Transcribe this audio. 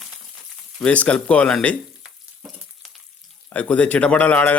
వేసి కలుపుకోవాలండి. అవి కొద్దిగా చిటపటలు.